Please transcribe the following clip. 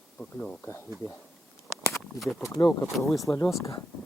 Покльовка йде. Іде покльовка, провисла льоска.